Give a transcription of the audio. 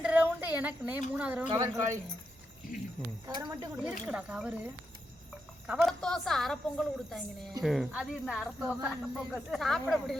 Round எனக்குனே, மூணாவது round cover மட்டும் இருக்குடா. கவரு கவர் தோசை அரை பொங்கல் கொடுத்தாங்கண்ணே. அது இந்த அரை தோசை அரை பொங்கல் சாப்பிட முடியல.